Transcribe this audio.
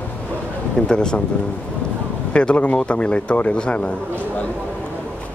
Interesante. Sí, esto es lo que me gusta a mí, la historia, tú sabes.